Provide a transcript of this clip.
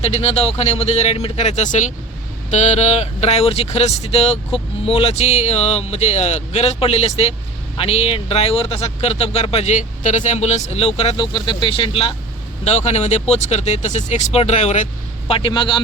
तातडीनं दवाखान्यामध्ये जर ॲडमिट करायचं असेल तर ड्रायव्हरची खरंच तिथं खूप मोलाची म्हणजे गरज पडलेली असते आणि ड्रायव्हर तसा कर्तबगार पाहिजे तरच ॲम्ब्युलन्स लवकरात लवकर त्या पेशंटला दवाखान्यामध्ये पोच करते. तसेच एक्सपर्ट ड्रायव्हर आहेत पाठीमागं.